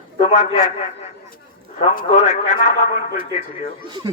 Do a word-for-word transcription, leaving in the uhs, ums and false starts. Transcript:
তোমাকে শঙ্করে কেনা বাবন বলতেছিল।